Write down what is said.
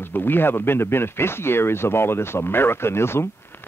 But we haven't been the beneficiaries of all of this Americanism.